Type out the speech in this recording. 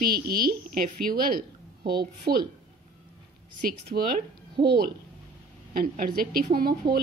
P-E-F-U-L, hopeful. Sixth word, whole, and adjective form of whole.